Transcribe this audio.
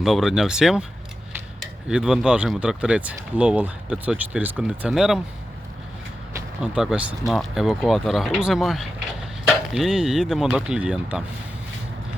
Доброго дня всім. Відвантажуємо тракторець Lovol 504 з кондиціонером. Отак ось на евакуатора грузимо і їдемо до клієнта.